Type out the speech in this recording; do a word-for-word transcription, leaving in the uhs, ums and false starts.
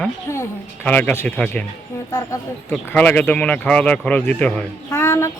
হ্যাঁ হ্যাঁ। খালার কাছে থাকেন? হ্যাঁ, তার কাছে। তো খালাকে তো মনে হয় খাওয়া দাওয়া খরচ দিতে হয়। হ্যাঁ, না।